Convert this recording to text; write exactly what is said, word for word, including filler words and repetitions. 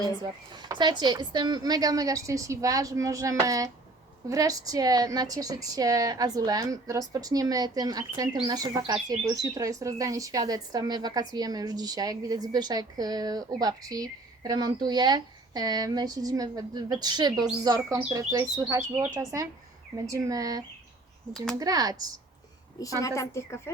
Złap. Słuchajcie, jestem mega, mega szczęśliwa, że możemy wreszcie nacieszyć się Azulem. Rozpoczniemy tym akcentem nasze wakacje, bo już jutro jest rozdanie świadectw, a my wakacjujemy już dzisiaj. Jak widać, Zbyszek y, u babci remontuje. Y, My siedzimy we, we trzy, bo z Zorką, które tutaj słychać było czasem. Będziemy, będziemy grać. I się na Fantast- tamtych kafe.